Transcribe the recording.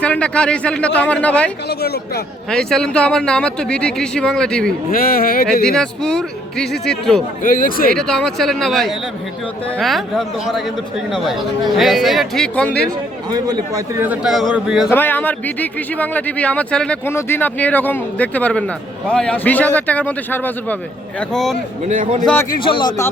চ্যানেলটা কার? এই চ্যানেলটা তো আমার না ভাই। কালো করে লোকটা। হ্যাঁ, এই চ্যানেল তো আমার না, আমার তো বিডি কৃষি বাংলা টিভি। হ্যাঁ হ্যাঁ, এই দিনাজপুর কৃষি চিত্র। এই দেখছেন? এটা তো আমার চ্যানেল না ভাই। ভিডিওতে হ্যাঁ? বিভ্রান্ত করা কিন্তু ঠিক না ভাই। এটা ঠিক কোন দিন? আমি বলি 35,000 টাকা করে 20,000। ভাই, আমার বিডি কৃষি বাংলা টিভি, আমার চ্যানেলে কোনো দিন আপনি এরকম দেখতে পারবেন না। ভাই, 20,000 টাকার মধ্যে সার বাছুর পাবে। এখন মানে এখন যাক ইনশাল্লাহ।